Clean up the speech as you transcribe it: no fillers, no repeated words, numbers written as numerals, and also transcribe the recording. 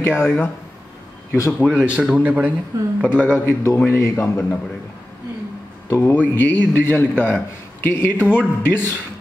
क्या होएगा कि उसे पूरे रजिस्टर ढूंढने पड़ेंगे, पता लगा कि 2 महीने यही काम करना पड़ेगा। तो वो यही रीजन लिखता है कि it would.